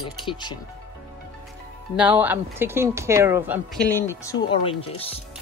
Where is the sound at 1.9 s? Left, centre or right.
Centre.